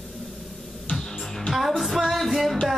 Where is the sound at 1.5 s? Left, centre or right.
Centre.